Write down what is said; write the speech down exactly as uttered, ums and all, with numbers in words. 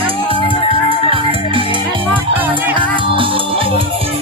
แม่งอกก่อนนะคะ